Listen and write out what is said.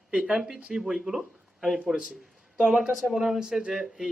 এই MP3 বইগুলো আমি পড়েছি। তো আমার কাছে মনে হয়েছে যে এই